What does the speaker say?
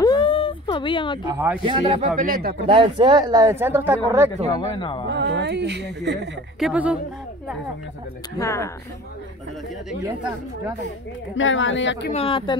Habían aquí. Ajá, que sí, la papeleta. La del centro está correcto. Está buena, va. Ay. ¿Qué pasó? Ah. Y esta, Mi hermana, y aquí me van a tener.